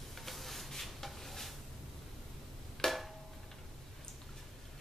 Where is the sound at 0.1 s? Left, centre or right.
Centre.